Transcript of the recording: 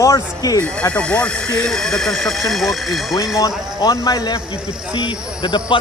War scale, at a war scale, the construction work is going on. On my left, you could see that the